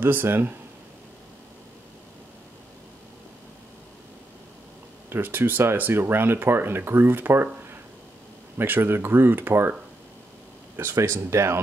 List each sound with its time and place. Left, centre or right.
0.0 s speech: right
5.1 s speech: right
8.5 s speech: right
10.8 s speech: right